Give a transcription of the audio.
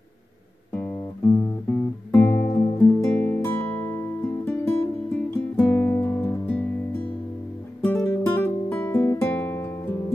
(no speech)